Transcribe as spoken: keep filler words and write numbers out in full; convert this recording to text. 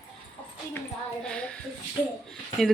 ఇది.